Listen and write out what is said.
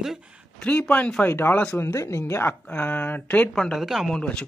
$3.5 வந்து நீங்கள் ட்ரேட் பண்ணுறதுக்கு அமௌண்ட் வச்சுக்கணும்.